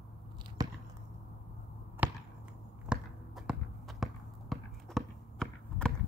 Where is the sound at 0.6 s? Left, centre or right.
Centre.